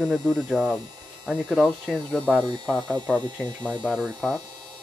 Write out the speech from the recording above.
Gonna do the job. And you could also change the battery pack. I'll probably change my battery pack.